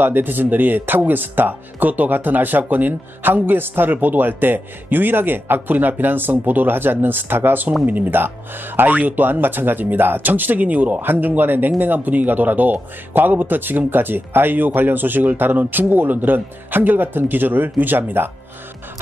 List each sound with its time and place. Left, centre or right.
0.0 s speech: right